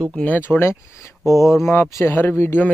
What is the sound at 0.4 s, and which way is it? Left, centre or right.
Speech, left.